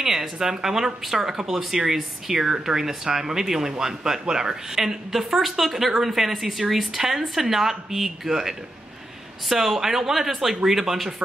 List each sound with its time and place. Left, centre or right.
0.0 s speech: centre
5.1 s speech: centre
9.5 s speech: centre